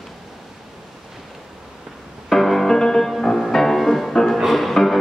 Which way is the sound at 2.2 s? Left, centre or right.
Centre.